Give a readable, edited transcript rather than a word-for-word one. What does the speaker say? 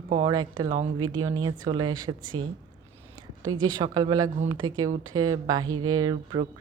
পর একটা long video নিয়ে চলে এসেছি। তো এই যে সকালবেলা ঘুম থেকে উঠে বাহিরের।